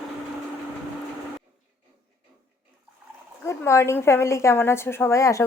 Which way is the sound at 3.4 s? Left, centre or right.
Left.